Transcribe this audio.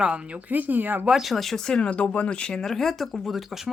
Травні. У квітні я бачила, що сильно довбанучі енергетику будуть кошмари.